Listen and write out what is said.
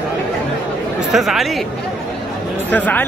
أستاذ علي، أستاذ علي.